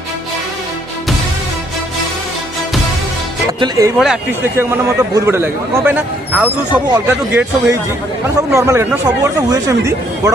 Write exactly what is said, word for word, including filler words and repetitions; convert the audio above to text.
Actually ଏଇଭଳିଆ artist ଦେଖିବାକୁ ମାନେ ମୋତେ ବହୁତ ବଢ଼ିଆ ଲାଗେ। କ'ଣ ପାଇଁ ନା ଆଉ ସବୁ ସବୁ ଅଲଗା ଯୋଉ ଗେଟ୍ ସବୁ ହେଇଛି, ମାନେ ସବୁ ନର୍ମାଲ ଗେଟ୍ ନା, ସବୁ ବର୍ଷ ହୁଏ ସେମିତି ବଡ଼।